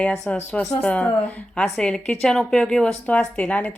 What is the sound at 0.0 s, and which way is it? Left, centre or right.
A woman's voice, centre.